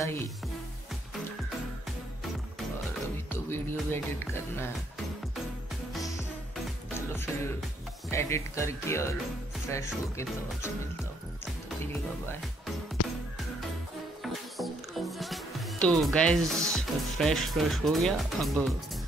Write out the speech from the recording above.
ही। और अभी तो वीडियो भी एडिट करना है, चलो फिर एडिट करके और फ्रेश होके तो आपसे मिलता हूँ, तब तक के लिए बाय बाय। तो गाइज़ फ्रेश हो गया, अब।